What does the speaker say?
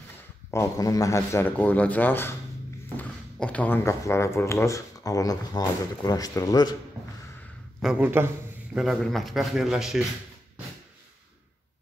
Balkonun məhəccəri qoyulacaq. Otağın qapıları vurulur, alınıb hazırdır, quraşdırılır. Və burada belə bir mətbəx yerləşir.